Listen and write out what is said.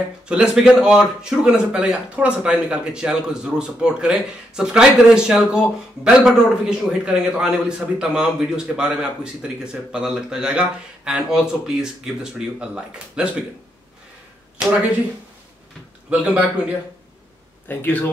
So let's begin. और शुरू करने से पहले यार थोड़ा सा टाइम निकाल के चैनल को जरूर सपोर्ट करें, सब्सक्राइब करें इस चैनल को, bell button notification को हिट करेंगे तो आने वाली सभी तमाम वीडियोस के बारे में आपको इसी तरीके से पता लगता जाएगा। And also please give this video a like. Let's begin. So Rakesh ji, welcome back to India. Thank you so